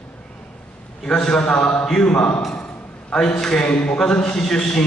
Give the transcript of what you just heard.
東方龍馬、愛知県岡崎市出身。